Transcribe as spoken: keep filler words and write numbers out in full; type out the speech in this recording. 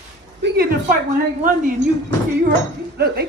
We get in a fight with Hank Lundy and you, you, you, look, they.